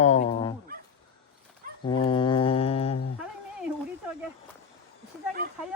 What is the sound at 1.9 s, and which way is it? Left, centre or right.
Mantra, centre.